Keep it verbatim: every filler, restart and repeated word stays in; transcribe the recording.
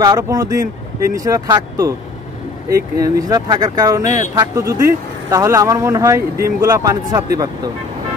আরও পনেরো দিন এই নিষেধাজ্ঞা থাকতো, এই নিষেধাজ্ঞা থাকার কারণে থাকতো যদি, তাহলে আমার মনে হয় ডিমগুলা পানিতে ছাড়তে পারতো।